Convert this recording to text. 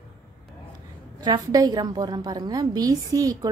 Rough diagram போடுறேன் பாருங்கள். BC equal.